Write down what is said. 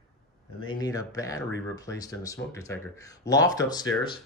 And they need a battery replaced in a smoke detector. Loft upstairs.